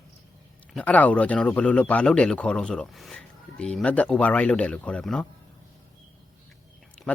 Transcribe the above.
နော်အဲ့ဒါကိုတော့ကျွန်တော်တို့ဘယ်လိုလုပ်ဘာလုပ်တယ်လို့ခေါ်တော့ဆိုတော့ဒီ method override လုပ်တယ်လို့ခေါ်တယ်ပေါ့နော်။